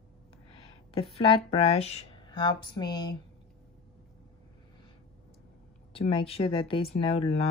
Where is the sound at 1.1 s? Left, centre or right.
Left.